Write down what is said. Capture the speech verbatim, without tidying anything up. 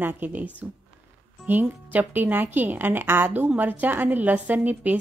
નાખી દઈશું. હિંગ ચપટી નાખી અને આદુ, મરચાં અને લસણની પેસ્ટ.